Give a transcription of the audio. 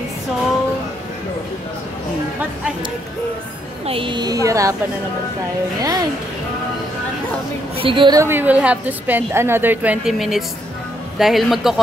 So, but I like this. Mahihirapan na naman tayo niyan. Ang daming Siguro we will have to spend another 20 minutes dahil magko.